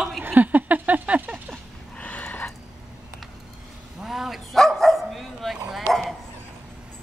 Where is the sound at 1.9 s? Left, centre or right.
Left.